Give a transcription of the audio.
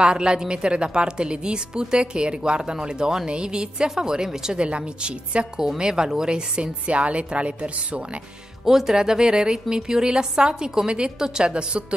Parla di mettere da parte le dispute che riguardano le donne e i vizi a favore invece dell'amicizia come valore essenziale tra le persone. Oltre ad avere ritmi più rilassati, come detto, c'è da sottolineare